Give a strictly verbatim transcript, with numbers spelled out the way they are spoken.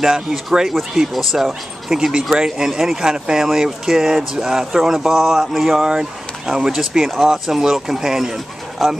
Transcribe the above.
Uh, he's great with people, so I think he'd be great in any kind of family with kids, uh, throwing a ball out in the yard, um, would just be an awesome little companion. Um,